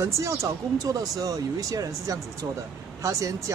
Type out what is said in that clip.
甚至要找工作的时候，有一些人是这样子做的，他先交。